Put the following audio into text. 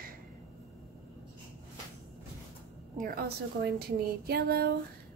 You're also going to need yellow.